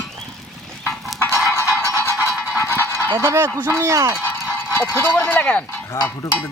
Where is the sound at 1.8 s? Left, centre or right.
Left.